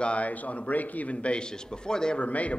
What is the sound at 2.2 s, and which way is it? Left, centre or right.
Speech, left.